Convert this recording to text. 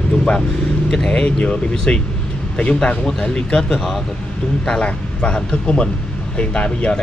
Dụng vào cái thẻ nhựa PVC thì chúng ta cũng có thể liên kết với họ, chúng ta làm. Và hình thức của mình hiện tại bây giờ.